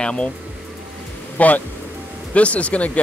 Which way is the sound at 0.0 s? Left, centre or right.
Centre.